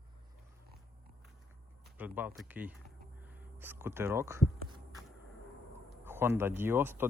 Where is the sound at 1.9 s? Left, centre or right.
Centre.